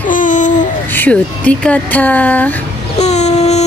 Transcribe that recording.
সত্যি কথা।